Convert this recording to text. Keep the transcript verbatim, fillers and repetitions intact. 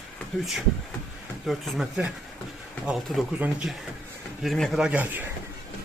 üç, dört yüz metre, altı, dokuz, on iki, yirmiye kadar geldik.